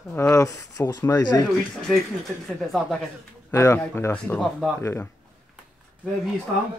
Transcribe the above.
Volgens mij 17. Ja, zoiets. 17 of 20 cent, zaterdag is het. Ja, precies vandaag. Ja. We hebben hier staan.